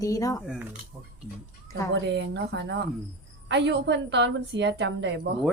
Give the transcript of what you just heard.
ติเนาะ เออปกติ ก็บ่แดงเนาะค่ะเนาะ อืม อายุเพิ่นตอนเพิ่นเสียจำได้บ่ โอ้